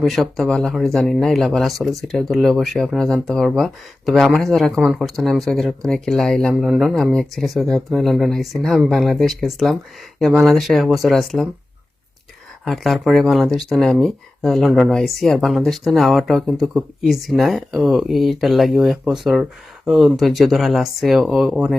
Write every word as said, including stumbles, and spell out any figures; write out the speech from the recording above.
আমি সবটা ভালো করে জানি না, ইলা বালা সলিসিটার ধরলে অবশ্যই আপনারা জানতে পারবা। তবে আমার যারা কমেন্ট করছেন আমি সৌদি আরব থেকে কিলা আইলাম লন্ডন, আমি অ্যাকচুয়ালি সৌদি আরব থেকে লন্ডন আইছি না, আমি বাংলাদেশ গেছিলাম, বাংলাদেশে এক বছর আসলাম, আর তারপরে বাংলাদেশ থেকে আমি লন্ডন আইছি। আর বাংলাদেশ থেকে আওয়াটাও কিন্তু খুব ইজি না, ও এইটার লাগিও এক বছর ধৈর্য ধরা লাগছে, অনেক।